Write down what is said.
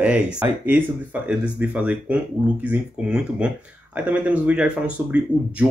Aí esse eu decidi fazer com o Lukezinho, ficou muito bom. Aí também temos um vídeo aí falando sobre o Joe.